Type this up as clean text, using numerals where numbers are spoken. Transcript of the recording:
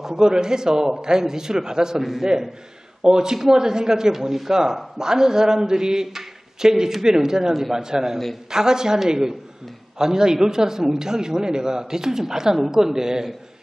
그거를 해서 다행히 대출을 받았었는데 지금 와서 생각해 보니까 많은 사람들이 제 이제 주변에 은퇴한 사람들이 많잖아요. 다 같이 하는 얘기. 아니, 나 이럴 줄 알았으면 은퇴하기 전에 내가 대출 좀 받아 놓을 건데.